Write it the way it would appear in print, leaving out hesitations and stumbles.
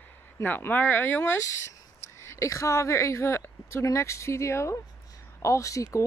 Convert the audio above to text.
Nou, maar jongens, ik ga weer even to the next video. Als die komt.